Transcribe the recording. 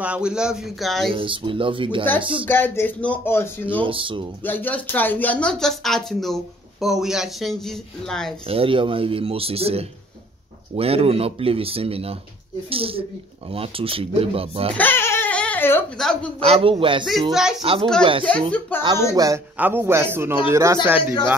We love you guys. Yes, we love you guys. Without you guys, there's no us, you know. Yes, so. We are just trying. We are not just art, you know, but we are changing lives. Eri ọmọ ibi Moses. When ro no play with him now. Ọmọ tu ṣìgbé baba. Hey, I hope you not good. Abuweso, abuweso, abuweso, abuweso no be rasa diva.